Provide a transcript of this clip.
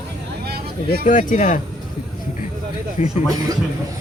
দেখতে পাচ্ছি না। সময় নিচ্ছেন।